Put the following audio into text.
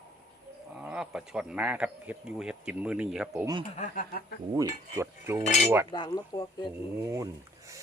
อ๋อปลาช่อนนาครับเฮ็ดอยู่เฮ็ดกินมื้อนี้ครับผม อุ้ยจวดจวด บางมาปัวเกิด โอ้น